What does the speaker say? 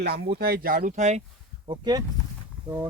લાંબુ થાય, જાડું થાય. ઓકે, તો.